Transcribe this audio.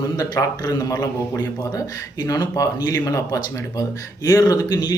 இந்த டிராக்டர் இந்த மாதிரிலாம் போகக்கூடிய பாதை. இன்னொன்று நீலிமலை அப்பாச்சிமேடு பாதை. ஏறுறதுக்கு.